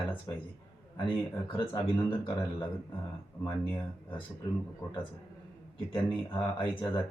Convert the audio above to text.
घ्यायलाच पाहिजे. आणि खरंच अभिनंदन करायला लागेल माननीय सुप्रीम कोर्टाचं की त्यांनी हा आईच्या जाती.